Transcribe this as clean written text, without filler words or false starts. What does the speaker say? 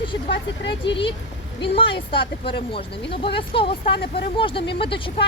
2023 рік він має стати переможним. Він обов'язково стане переможним, і ми дочекаємося.